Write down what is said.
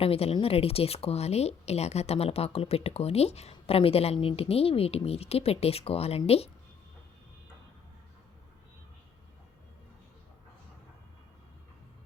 ప్రమిదలను ready చేసుకోవాలి. ఇలాగా తమలపాకులు పెట్టుకొని ప్రమిదలన్నింటినీ వీటి మీదకి పెట్టేసుకోవాలండి.